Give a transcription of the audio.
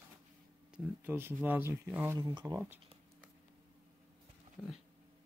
Tem todos os lados aqui, a roda com calota. Peraí.